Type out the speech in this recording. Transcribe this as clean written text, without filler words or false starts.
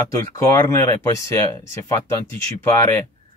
Il corner e poi si è fatto anticipare.